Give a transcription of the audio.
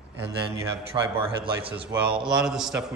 And then you have tri-bar headlights as well. A lot of the stuff